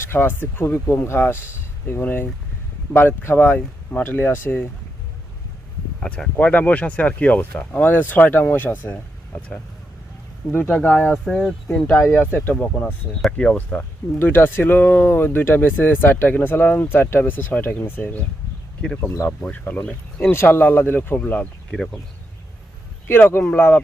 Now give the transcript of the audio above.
খাওয়াচ্ছি খুবই কম ঘাস, এখানে বাড়িতে খাওয়াই, মাঠে আসে। আচ্ছা, কয়টা মহিষ আছে আর কি অবস্থা? আমাদের 6টা মহিষ আছে। আচ্ছা, 2টা গায়ে আছে, 3টা আইরি আছে, একটা বকন আছে। কি অবস্থা? 2টা ছিল, 2টা বেচে 4টা কিনেছিলাম, 4টা বেচে 6টা কিনেছে। এবার কিরকম লাভ মহিষ পালনে? ইনশাল্লাহ আল্লাহ দিলে খুব লাভ। কিরকম? কীরকম লাভ?